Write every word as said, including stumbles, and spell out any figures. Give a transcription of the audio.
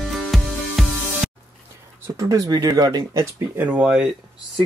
So today's video regarding H P Envy six.